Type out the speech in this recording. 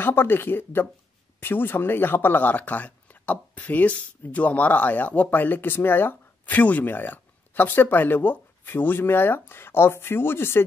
यहाँ पर देखिए, जब फ्यूज हमने यहाँ पर लगा रखा है, अब फेस जो हमारा आया वो पहले किस में आया, फ्यूज में आया। सबसे पहले वो फ्यूज में आया और फ्यूज से।